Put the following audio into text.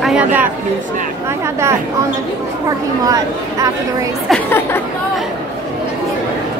I had that on the parking lot after the race.